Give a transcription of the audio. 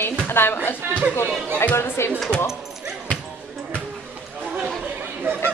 And I go to the same school.